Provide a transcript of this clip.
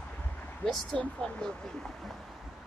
Western van Leeuwen.